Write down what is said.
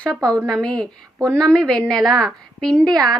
పౌర్ణమి, పున్నమి వెన్నెల, పిండి.